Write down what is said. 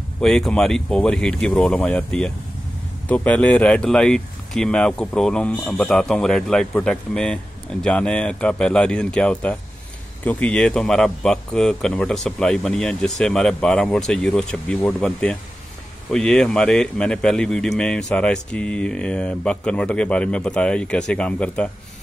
और एक हमारी ओवर हीट की प्रॉब्लम आ जाती है। तो पहले रेड लाइट की मैं आपको प्रॉब्लम बताता हूँ। Red light protect में जाने का पहला रीज़न क्या होता है, क्योंकि ये तो हमारा buck converter supply बनी है जिससे हमारे 12 वोल्ट से 0 26 वोल्ट बनते हैं। और ये हमारे, मैंने पहली वीडियो में सारा इसकी बक कन्वर्टर के बारे में बताया ये कैसे काम करता है।